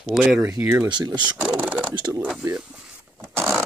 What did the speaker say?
letter here. Let's see, let's scroll it up just a little bit.